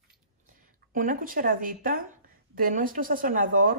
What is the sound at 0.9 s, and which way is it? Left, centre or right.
A woman's voice, right.